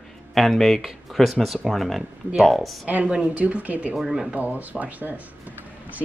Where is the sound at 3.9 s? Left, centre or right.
Centre.